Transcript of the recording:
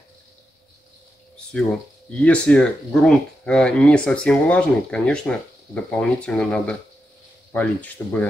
Все. Если грунт не совсем влажный, конечно, дополнительно надо полить, чтобы